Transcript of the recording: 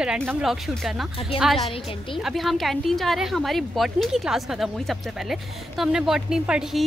Random vlog shoot करना। अभी हम जा रहे हैं कैंटीन। अभी हम कैंटीन जा रहे हैं। हमारी बॉटनी की क्लास ख़त्म हुई सबसे पहले, तो हमने बॉटनी पढ़ी।